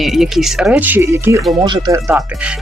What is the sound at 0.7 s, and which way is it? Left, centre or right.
Speech, right.